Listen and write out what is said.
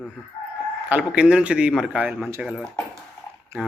కలుపు కింద నుంచి తీ మరి, కాయలు మంచిగా కలవాలి.